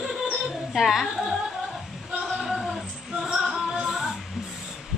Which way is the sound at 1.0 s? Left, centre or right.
Centre.